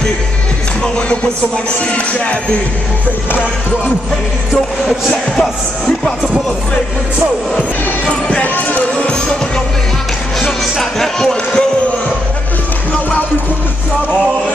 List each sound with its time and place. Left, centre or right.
1.9 s music: left
8.4 s music: left
10.4 s music: centre